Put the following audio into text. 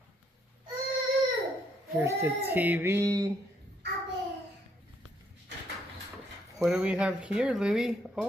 Here's the TV. What do we have here, Louie?